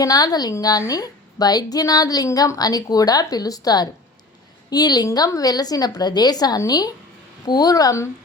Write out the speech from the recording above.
వైద్యనాథ లింగాన్ని వైద్యనాథ లింగం అని కూడా పిలుస్తారు. ఈ లింగం వెలసిన ప్రదేశాన్ని పూర్వం.